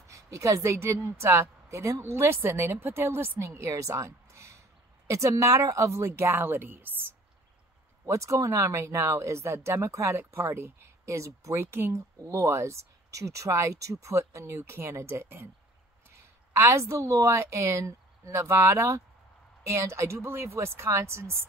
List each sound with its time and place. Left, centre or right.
0.0 s a woman's voice: right
8.0 s a woman's voice: right